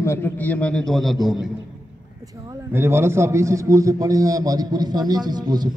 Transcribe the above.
Matric की है मैंने 2002 में। मेरे वालिद साहब भी इसी स्कूल से पढ़े हैं, हमारी पूरी फैमिली इसी स्कूल से।